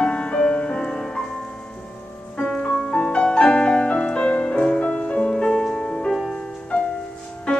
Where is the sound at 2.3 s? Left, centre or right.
Left.